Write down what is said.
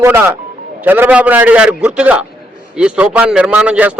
కూడా చంద్రబాబు నాయుడు గారి గుర్తుగా ఈ స్తూపాన్ని నిర్మాణం చేస్తాం.